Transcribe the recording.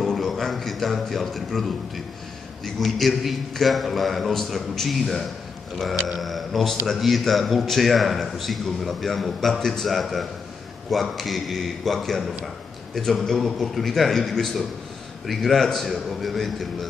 Olio anche tanti altri prodotti di cui è ricca la nostra cucina, la nostra dieta volceana, così come l'abbiamo battezzata qualche anno fa. Insomma, è un'opportunità, io di questo ringrazio ovviamente il